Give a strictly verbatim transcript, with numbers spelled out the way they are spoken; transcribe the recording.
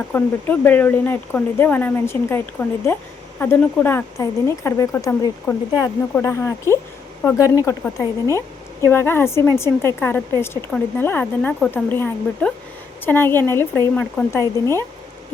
ಹಾಕ್ಕೊಂಡ್ಬಿಟ್ಟು ಬೆಳ್ಳುಳ್ಳಿನ ಇಟ್ಕೊಂಡಿದ್ದೆ, ಒಣ ಮೆಣಸಿನ್ಕಾಯಿ ಇಟ್ಕೊಂಡಿದ್ದೆ, ಅದನ್ನು ಕೂಡ ಹಾಕ್ತಾಯಿದ್ದೀನಿ. ಕರಿಬೇವು ಕೊತ್ತಂಬರಿ ಇಟ್ಕೊಂಡಿದ್ದೆ, ಅದನ್ನು ಕೂಡ ಹಾಕಿ ಒಗ್ಗರಣೆ ಕೊಟ್ಕೊತಾ ಇದ್ದೀನಿ. ಇವಾಗ ಹಸಿ ಮೆಣಸಿನ್ಕಾಯಿ ಖಾರದ ಪೇಸ್ಟ್ ಇಟ್ಕೊಂಡಿದ್ನಲ್ಲ, ಅದನ್ನು ಕೊತ್ತಂಬರಿ ಹಾಕಿಬಿಟ್ಟು ಚೆನ್ನಾಗಿ ಎಣ್ಣೆಯಲ್ಲಿ ಫ್ರೈ ಮಾಡ್ಕೊತಾ ಇದ್ದೀನಿ.